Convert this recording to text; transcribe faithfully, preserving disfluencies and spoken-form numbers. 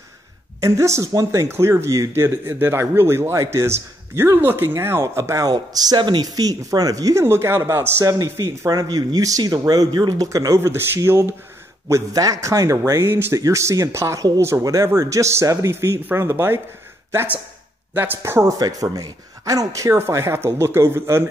And this is one thing Clearview did that I really liked is you're looking out about seventy feet in front of you. You can look out about seventy feet in front of you and you see the road. You're looking over the shield with that kind of range that you're seeing potholes or whatever, and just seventy feet in front of the bike. That's, that's perfect for me. I don't care if I have to look over